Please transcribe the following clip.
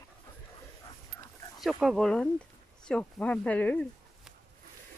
Sok a bolond, sok van belőle.